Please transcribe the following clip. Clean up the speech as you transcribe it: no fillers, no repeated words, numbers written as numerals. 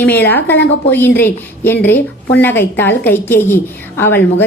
இனிமேலா கலங்கப் போகின்றேன் என்று புன்னகைத்தாள் கைகேயி. அவள் முக.